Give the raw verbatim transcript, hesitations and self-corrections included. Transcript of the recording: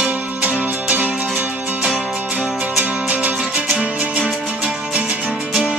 (no speech)